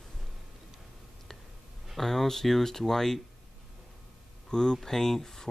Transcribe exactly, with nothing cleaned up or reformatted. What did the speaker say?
I also used white blue paint for.